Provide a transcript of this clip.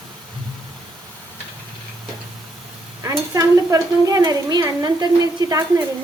आणि चांगलं परतून घेणार आहे मी आणि नंतर मिरची टाकणार आहे.